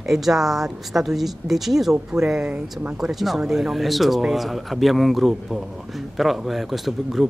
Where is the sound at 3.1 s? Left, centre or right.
Centre.